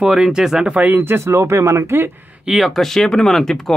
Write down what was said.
4 inches అంటే 5 inches లోపే మనకి ఈ యొక్క షేప్ని మనం తిప్పుకోవాలి.